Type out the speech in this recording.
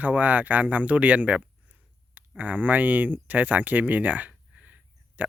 ครับว่าการทำทุเรียนแบบ ไม่ใช้สารเคมีเนี่ย จะ